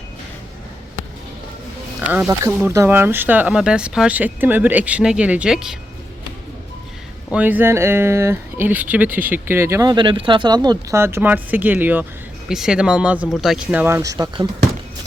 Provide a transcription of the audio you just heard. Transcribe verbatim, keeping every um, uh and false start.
Aa, bakın burada varmış da ama ben sipariş ettim. Öbür Action'e gelecek. O yüzden e, Elifçi'me teşekkür ediyorum ama ben öbür taraftan aldım. O ta cumartesi geliyor. Bilseydim almazdım. Buradakine varmış bakın.